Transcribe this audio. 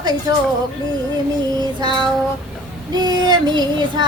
ให้โชคดีมีชัย ดีมีชัย